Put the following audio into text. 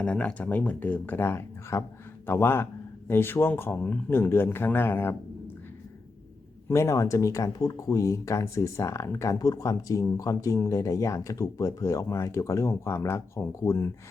อันนั้นอาจจะไม่เหมือนเดิมก็ได้นะครับ แต่ว่าในช่วงของ 1 เดือนข้างหน้านะครับ แน่นอนจะมีการพูดคุย การสื่อสาร การพูดความจริง ความจริงหลาย ๆ อย่างจะถูกเปิดเผยออกมาเกี่ยวกับเรื่องของความรักของคุณ